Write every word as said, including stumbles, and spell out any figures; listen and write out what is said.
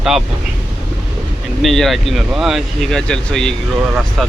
Top ಎಂಟನೇ gear ಹಾಕಿದ್ನಲ್ವ, ಈಗ ಚಲಿಸೋ ಈಗ ರಸ್ತಾ.